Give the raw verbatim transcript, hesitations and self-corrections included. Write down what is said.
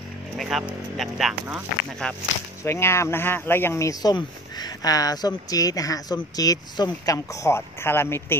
เห็นไหมครับด่างๆเนาะนะครับ สวยงามนะฮะแล้วยังมีส้ม ส้มจี๊ดนะฮะส้มจี๊ดส้มกำขอดคาราเมติ